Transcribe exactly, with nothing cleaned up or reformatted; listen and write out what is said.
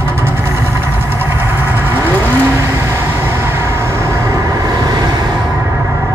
(no speech)